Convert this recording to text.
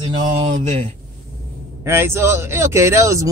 And all there. Right, so okay, that was